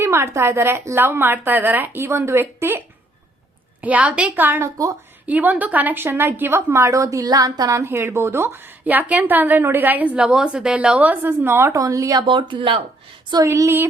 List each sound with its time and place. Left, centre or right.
0.0 s speech: right
3.8 s a woman's voice: right
4.6 s speech: right
5.2 s a woman's voice: right
6.7 s a woman's voice: right
7.7 s speech: right
8.8 s a woman's voice: right
10.2 s a woman's voice: centre; by 11.7 s right
11.7 s speech: right
12.5 s speech: right
13.4 s speech: right